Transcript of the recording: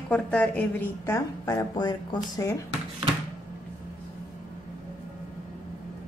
Cortar hebrita para poder coser.